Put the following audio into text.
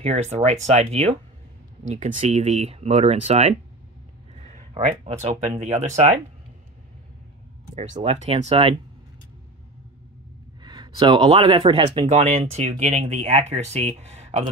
Here is the right side view. You can see the motor inside. All right, let's open the other side. There's the left-hand side. So a lot of effort has been gone into getting the accuracy of the